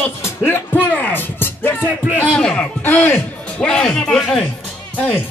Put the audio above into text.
Pull up. You say play, pull up. Hey, hey, hey, hey.